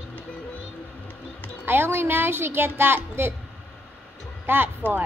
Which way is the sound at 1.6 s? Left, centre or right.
Right.